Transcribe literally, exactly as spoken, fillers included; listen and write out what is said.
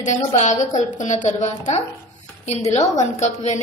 విధంగా బాగా కలుపుకున్న తర్వాత ఇందులో వన్ కప్.